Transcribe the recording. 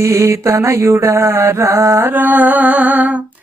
తనయుడా రారా.